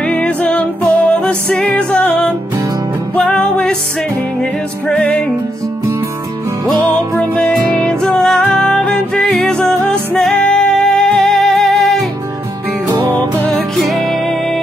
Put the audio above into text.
Reason for the season, and while we sing his praise, hope remains alive in Jesus' name. Behold the King.